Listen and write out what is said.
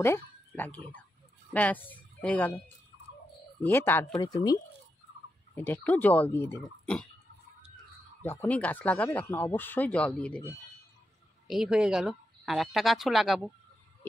করে লাগিয়ে দাও, ব্যাস হয়ে গেল। দিয়ে তারপরে তুমি এটা একটু জল দিয়ে দেবে। যখনই গাছ লাগাবে তখন অবশ্যই জল দিয়ে দেবে। এই হয়ে গেল। আর একটা গাছও লাগাবো।